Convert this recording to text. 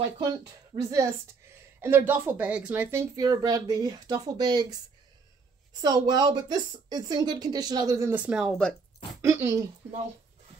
I couldn't resist. And they're duffel bags, and I think Vera Bradley duffel bags sell well, but this, it's in good condition other than the smell, but no.